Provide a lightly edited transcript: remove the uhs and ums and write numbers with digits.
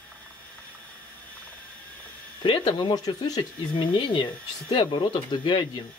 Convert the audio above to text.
При этом вы можете услышать изменение частоты оборотов ДГ1.